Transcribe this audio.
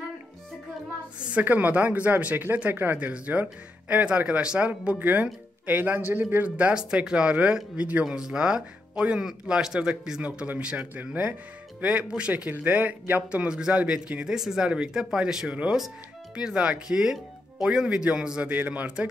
Hem sıkılmazsın. Sıkılmadan güzel bir şekilde tekrar ederiz diyor. Evet arkadaşlar, bugün eğlenceli bir ders tekrarı videomuzla oyunlaştırdık biz noktalama işaretlerini. Ve bu şekilde yaptığımız güzel bir etkinliği de sizlerle birlikte paylaşıyoruz. Bir dahaki oyun videomuzda diyelim artık.